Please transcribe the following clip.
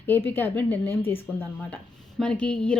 AP cabinet నిర్ణయం తీసుకుందనమాట. మనకి ఈ